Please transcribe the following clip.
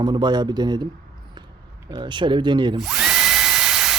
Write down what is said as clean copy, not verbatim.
Bunu bayağı bir denedim. Şöyle bir deneyelim.